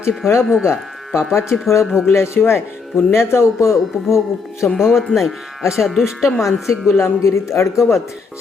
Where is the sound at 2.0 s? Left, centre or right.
Left.